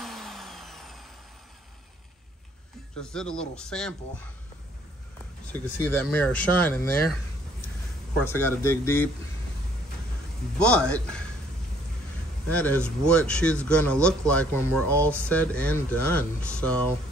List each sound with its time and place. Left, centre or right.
0.0 s a sound: centre
3.0 s speech: centre
5.5 s speech: centre
8.3 s speech: centre
10.6 s speech: centre
12.4 s speech: centre